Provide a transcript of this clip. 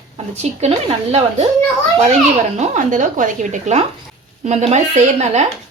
அந்த சிக்கனும் நல்லா வந்து வதங்கி வரணும். அந்தளவுக்கு வதக்கி விட்டுக்கலாம். நம்ம இந்த மாதிரி செய்யறதுனால.